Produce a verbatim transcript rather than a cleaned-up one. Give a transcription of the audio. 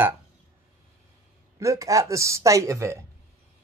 Look at the state of it.